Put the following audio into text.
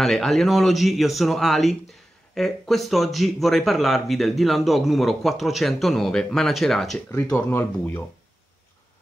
Alienology, io sono Ali e quest'oggi vorrei parlarvi del Dylan Dog numero 409, Manacerace, Ritorno al buio.